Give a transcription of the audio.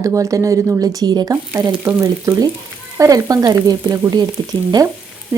അതുപോലെ തന്നെ ഒരു നുള്ളു ജീരകം, ഒരല്പം വെളുത്തുള്ളി, ഒരല്പം കറിവേപ്പില കൂടി എടുത്തിട്ടുണ്ട്.